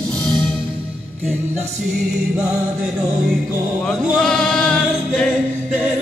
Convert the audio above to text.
Que en la cima de heroico baluarte de